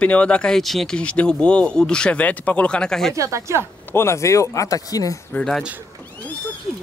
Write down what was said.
Pneu da carretinha que a gente derrubou, o do Chevette, pra colocar na carreta. Aqui, ó, tá aqui, ó. Ô, na veio... Ah, tá aqui, né? Verdade. Olha isso aqui,